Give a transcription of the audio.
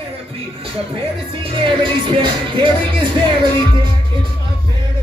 Therapy. Prepare to see narity spare. Caring is barely there. It's unfair to